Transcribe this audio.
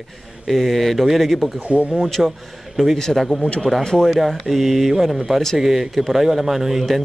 Lo vi al equipo que jugó mucho, lo vi que se atacó mucho por afuera y bueno, me parece que por ahí va la mano.